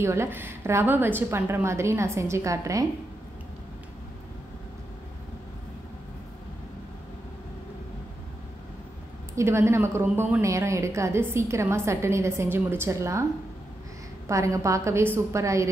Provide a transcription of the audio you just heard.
வீடியோவில் ரவை வச்சு பண்ணுற மாதிரி நான் செஞ்சு காட்டுறேன். இது வந்து நமக்கு ரொம்பவும் நேரம் எடுக்காது, சீக்கிரமாக சட்டுன்னு இதை செஞ்சு முடிச்சிடலாம். பாருங்கள், பார்க்கவே சூப்பராக.